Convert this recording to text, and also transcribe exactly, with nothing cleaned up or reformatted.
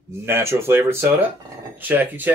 Natural flavored soda. Checky check.